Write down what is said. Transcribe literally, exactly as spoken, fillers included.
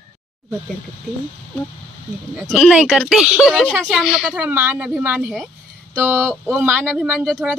बहुत प्यार करती है। अच्छा। नहीं करती। वर्षा से हम लोग का थोड़ा मान अभिमान है, तो वो मान अभिमान जो थोड़ा।